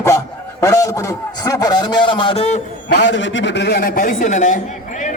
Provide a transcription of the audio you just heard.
ஒரு ஆள் புடி. சூப்பர், அருமையான மாடு. மாடு வெற்றி பெற்றது. ஆனா பரிசு என்னண்ணே?